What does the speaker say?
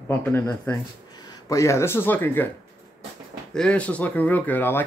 Bumping into things. But yeah, this is looking good. This is looking real good. I like